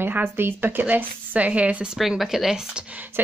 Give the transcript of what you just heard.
It has these bucket lists, so here's the spring bucket list. So